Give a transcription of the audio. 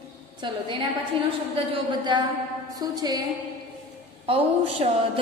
ચલો, તેના પછીનો શબ્દ જો બધા, શું છે? ઔષધ.